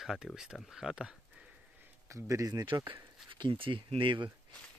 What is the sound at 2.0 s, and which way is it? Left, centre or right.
Speech, right.